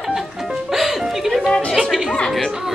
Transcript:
Look at her face. Good?